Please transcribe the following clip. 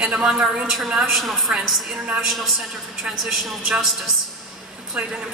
And among our international friends, the International Center for Transitional Justice, who played an